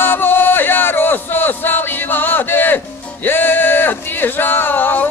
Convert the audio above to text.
Moja roso sa livade, je ti žao.